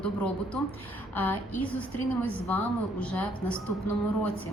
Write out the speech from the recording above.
Добробуту. І зустрінемось з вами уже в наступному році.